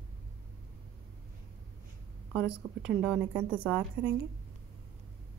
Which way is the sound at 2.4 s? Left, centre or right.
Right.